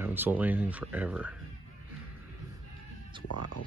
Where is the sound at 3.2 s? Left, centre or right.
Left.